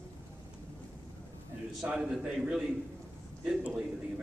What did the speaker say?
And who decided that they really did believe in the